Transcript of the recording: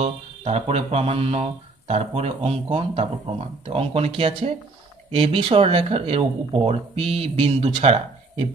তারপরে প্রামাণ্য, তারপরে অঙ্কন, তারপর প্রমাণ। তো অঙ্কনে কি আছে? এবি সরলরেখার এর উপর পি বিন্দু ছাড়া, এই।